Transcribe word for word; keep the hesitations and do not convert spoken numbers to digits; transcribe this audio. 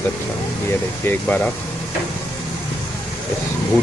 अच्छा। ये देखिए एक बार आप इस।